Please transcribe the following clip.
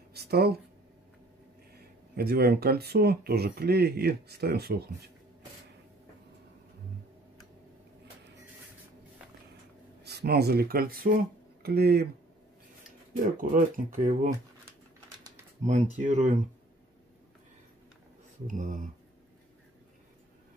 Встал. Одеваем кольцо, тоже клей и ставим сохнуть. Смазали кольцо клеем и аккуратненько его монтируем сюда.